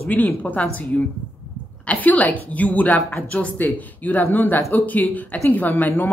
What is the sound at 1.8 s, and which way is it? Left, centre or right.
Speech, left.